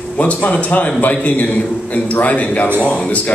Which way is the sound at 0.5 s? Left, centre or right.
Left.